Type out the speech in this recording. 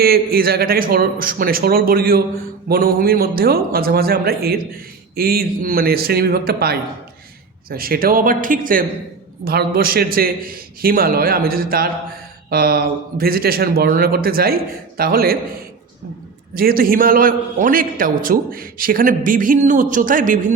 এই জায়গাটাকে সরল, মানে সরলবর্গীয় বনভূমির মধ্যেও মাঝে মাঝে আমরা এর এই মানে শ্রেণীবিভাগটা পাই। সেটাও আবার ঠিক যে ভারতবর্ষের যে হিমালয়, আমি যদি তার ভেজিটেশন বর্ণনা করতে যাই, তাহলে যেহেতু হিমালয় অনেকটা উঁচু, সেখানে বিভিন্ন উচ্চতায় বিভিন্ন।